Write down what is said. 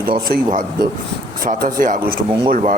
10ই ভাদ্র, 27শে August মঙ্গলবার।